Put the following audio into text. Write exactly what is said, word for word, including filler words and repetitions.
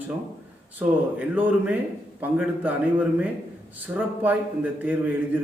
So எல்லோருமே, பங்கெடுத்த அனைவருமே சிறப்பாய் இந்த தேர்வை எழுதி.